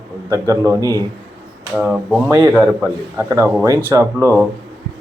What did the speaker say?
దగ్గరలోని బొమ్మయ్య గారిపల్లి అక్కడ ఒక వైన్ షాప్లో.